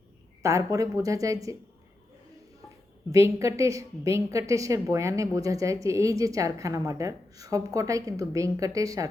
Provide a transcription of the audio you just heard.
তারপরে বোঝা যায় যে ভেঙ্কটেশের বয়ানে বোঝা যায় যে এই যে চারখানা মার্ডার সবকটাই কিন্তু ভেঙ্কটেশ আর